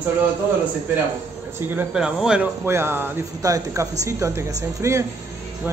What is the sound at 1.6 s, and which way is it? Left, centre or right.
Speech, right.